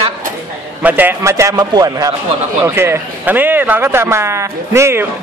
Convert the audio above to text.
มาแจมมาป่วนครับ มาป่วน โอเค อันนี้เราก็จะมานี่